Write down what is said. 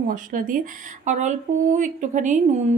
মশলা দিয়ে, আর অল্প একটুখানি নুন।